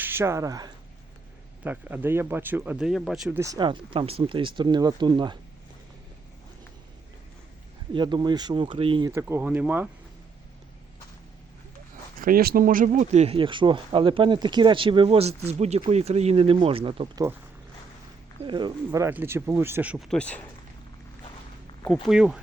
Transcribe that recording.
Щара. Так, а де я бачив десь. А, там з тієї сторони латунна. Я думаю, що в Україні такого нема. Звісно, може бути, якщо. Але, певне, такі речі вивозити з будь-якої країни не можна. Тобто, вряд ли чи вийде, щоб хтось купив.